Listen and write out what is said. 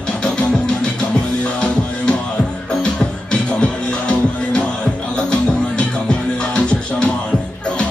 Akakanguna nikamale au maremare. Nikamale au maremare. Akakanguna nikangale au shashamane.